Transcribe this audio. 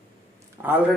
Already.